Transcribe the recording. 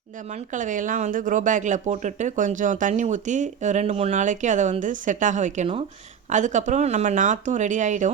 இந்த மண் கலவையெல்லாம் வந்து க்ரோ பேக்கில் போட்டுட்டு கொஞ்சம் தண்ணி ஊற்றி 2-3 நாளைக்கு அதை வந்து செட்டாக வைக்கணும். அதுக்கப்புறம் நம்ம நாற்றும் ரெடி ஆகிடும்.